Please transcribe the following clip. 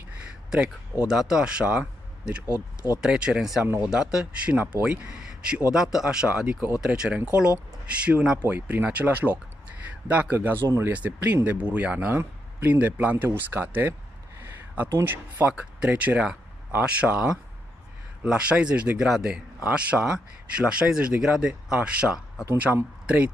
Trec o dată așa, deci o trecere înseamnă o dată și înapoi, și o dată așa, adică o trecere încolo și înapoi, prin același loc. Dacă gazonul este plin de buruiană, plin de plante uscate, atunci fac trecerea așa, la 60 de grade așa și la 60 de grade așa. Atunci am trei.